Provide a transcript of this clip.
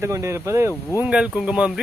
கொண்டிருப்பது உங்கள் குங்குமம்.